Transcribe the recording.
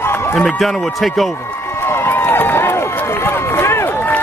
And McDonough will take over.